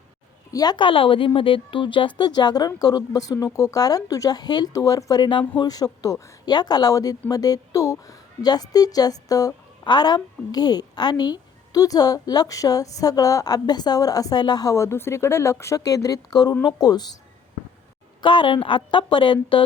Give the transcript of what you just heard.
या कालावधीमध्ये तू जास्त जागरण करून बसू नको, कारण तुझ्या हेल्थवर परिणाम होऊ शकतो. या कालावधीमध्ये तू जास्तीत जास्त आराम घे आणि तुझं लक्ष सगळं अभ्यासावर असायला हवं, दुसरीकडे लक्ष केंद्रित करू नकोस, कारण आत्तापर्यंत.